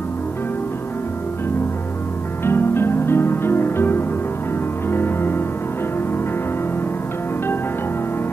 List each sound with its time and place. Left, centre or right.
2.4 s music: left